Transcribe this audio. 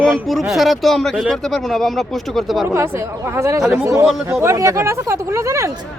Proof ছাড়া তো আমরা কিছু করতে পারবো না বা আমরা পোস্ট করতে পারবো না। আছে হাজার খালি মুখে বললে তো হবে না। রেকর্ড আছে কতগুলো জানেন?